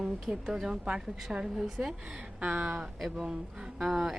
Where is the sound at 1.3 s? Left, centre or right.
Right.